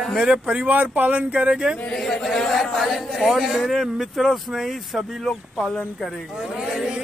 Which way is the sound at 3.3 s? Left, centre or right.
Centre.